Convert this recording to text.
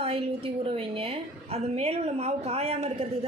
Oil ஊற்றி ஊற வைங்க. அது மேலே உள்ள மாவு காயாமல் இருக்கிறதுக்கு.